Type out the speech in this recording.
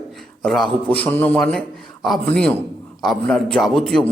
রাহু প্রসন্ন মানে আপনিও আপনার যাবতীয়।